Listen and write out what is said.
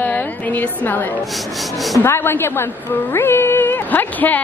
I need to smell it. Buy one, get one free. Okay.